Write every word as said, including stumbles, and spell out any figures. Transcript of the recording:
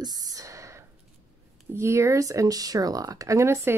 Years and Sherlock. I'm gonna say